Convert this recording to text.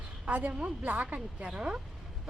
అదేమో బ్లాక్ అని ఇచ్చారు.